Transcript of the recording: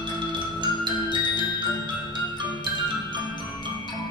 (no speech)